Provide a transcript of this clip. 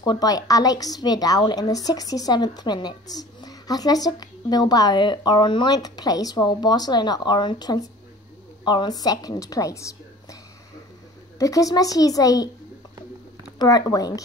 Scored by Aleix Vidal in the 67th minute. Athletic Bilbao are on 9th place, while Barcelona are on 2nd place. Because Messi is a right wing,